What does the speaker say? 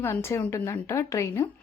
వన్సే ఉంటుందంట ట్రైన్.